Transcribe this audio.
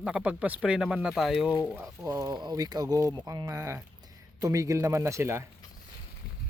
Nakapagpa-spray naman na tayo a week ago. Mukhang tumigil naman na sila.